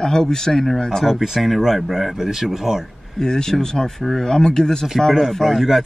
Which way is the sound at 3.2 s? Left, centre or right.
Left.